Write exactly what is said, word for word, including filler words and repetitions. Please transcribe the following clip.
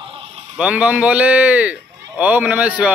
बम बम बोले, ओम नमः शिवाय।